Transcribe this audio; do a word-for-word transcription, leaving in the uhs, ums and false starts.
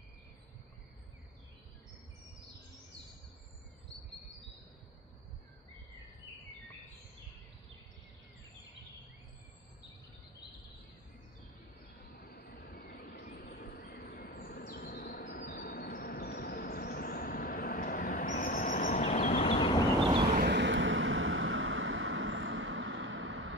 (no speech)